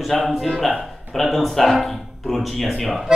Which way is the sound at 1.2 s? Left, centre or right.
Centre.